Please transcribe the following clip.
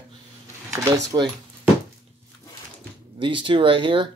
So basically, these two right here.